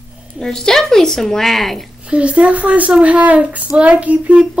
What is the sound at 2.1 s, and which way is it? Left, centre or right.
Speech, right.